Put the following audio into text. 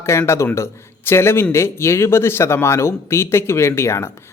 ക്കേണ്ടതുണ്ട്. ചെലവിന്റെ 70% തീറ്റയ്ക്ക് വേണ്ടിയാണ്.